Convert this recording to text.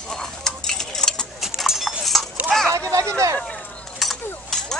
Come on, get back in there.